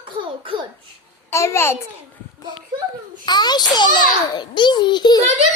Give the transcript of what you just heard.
Korkunç. Evet. Bakıyorum. Her şeyleri biz Gördün.